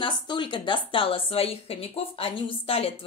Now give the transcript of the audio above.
Настолько достала своих хомяков, они устали от